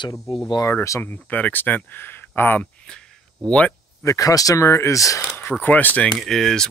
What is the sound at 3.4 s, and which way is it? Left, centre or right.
Speech, left.